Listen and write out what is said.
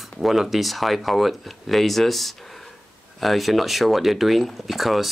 One of these high-powered lasers if you're not sure what you're doing, because